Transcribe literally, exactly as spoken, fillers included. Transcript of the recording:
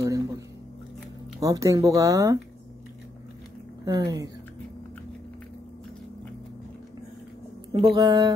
우리 행복이. 고맙다, 행복아. 아이고. 행복아.